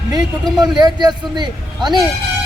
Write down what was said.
మీ కుటుంబం లేట్ చేస్తుంది అని.